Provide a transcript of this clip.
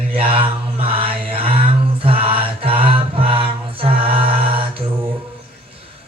Yaṃ mayhaṃ dātabbaṃ. Sādhu.